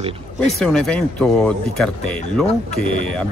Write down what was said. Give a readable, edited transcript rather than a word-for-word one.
Questo è un evento di cartello che